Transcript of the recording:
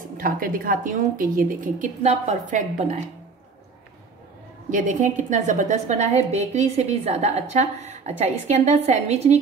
उठाकर दिखाती हूँ कि ये देखें कितना परफेक्ट बना है। ये देखें कितना ज़बरदस्त बना है, बेकरी से भी ज़्यादा अच्छा। अच्छा, इसके अंदर सैंडविच नहीं।